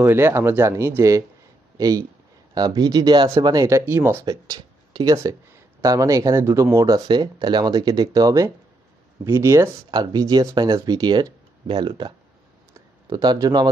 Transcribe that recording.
হইলে আমরা জানি যে এই ভিটি দেওয়া আছে মানে এটা ই মসফেট, ঠিক আছে? তার মানে এখানে দুটো মোড আছে, তাহলে আমাদেরকে দেখতে হবে ভিডিএস আর ভিজিএস মাইনাস ভিটি এর ভ্যালুটা। তো তার জন্য।